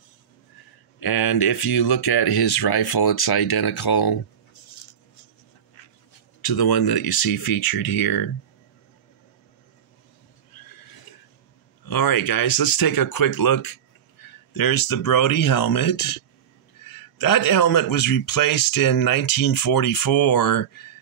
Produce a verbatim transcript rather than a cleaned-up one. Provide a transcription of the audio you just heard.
And if you look at his rifle, it's identical to the one that you see featured here. All right, guys, let's take a quick look. There's the Brodie helmet. That helmet was replaced in nineteen forty-four.